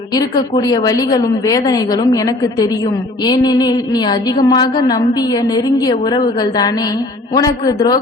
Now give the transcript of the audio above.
இருக்கக்கூடிய வலிகளும் வேதனைகளும் எனக்கு தெரியும். ஏனெனில் நீ அதிகமாக நம்பிய நெருங்கிய உறவுகள் தானே உனக்கு துரோகம்.